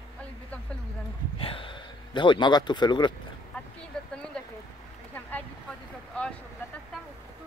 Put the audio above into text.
Alig bírtam felugrani. De hogy, magadtól felugrottál? Hát kinyitottam mind a két, és nem egyik patikot alsót letettem.